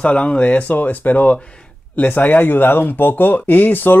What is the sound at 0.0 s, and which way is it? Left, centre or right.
Speech, left.